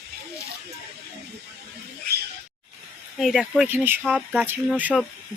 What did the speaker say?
এই দেখো এখানে সব গাছের সব।